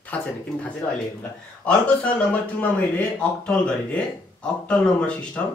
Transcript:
थाहा छैन, किन थाहा छैन अहिले हेरौँला। अर्को छ नम्बर 2 मा मैले अक्टल गरिदिएँ, octal number system.